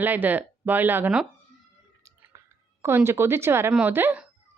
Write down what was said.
நல்லா இது பாயில் ஆகணும். கொஞ்சம் கொதித்து வரும்போது.